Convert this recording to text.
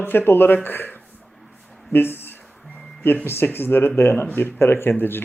Market olarak biz 78'lere dayanan bir perakendecilik.